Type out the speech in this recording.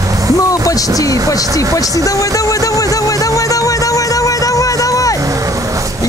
Ну, почти, почти, почти. Давай, давай, давай, давай, давай, давай, давай, давай, давай, давай.